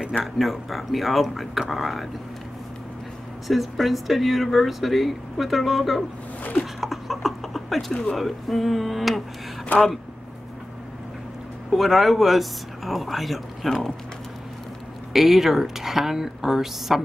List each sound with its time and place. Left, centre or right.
0.2 s speech: centre
3.4 s speech: centre
6.6 s a sound: centre
7.9 s speech: centre
8.2 s speech: centre
11.7 s speech: centre
15.1 s speech: centre